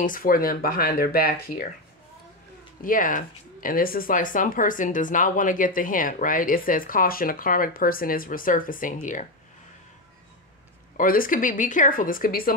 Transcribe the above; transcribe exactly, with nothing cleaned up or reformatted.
For them behind their back here. Yeah. And this is like some person does not want to get the hint, right? It says caution, a karmic person is resurfacing here. Or this could be, be careful, this could be somebody.